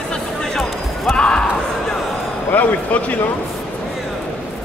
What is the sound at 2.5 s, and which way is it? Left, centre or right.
Speech, left.